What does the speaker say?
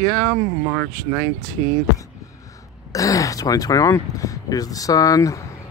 p.m., March 19th, 2021. Here's the sun.